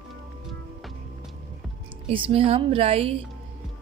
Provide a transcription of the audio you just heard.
इसमें हम राई